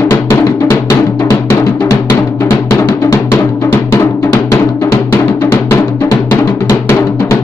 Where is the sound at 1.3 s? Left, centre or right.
Left.